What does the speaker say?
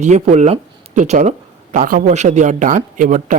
বেরিয়ে পড়লাম। তো চলো, টাকা পয়সা দেওয়ার ডান, এবারটা।